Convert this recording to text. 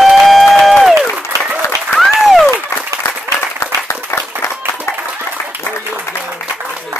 There you go.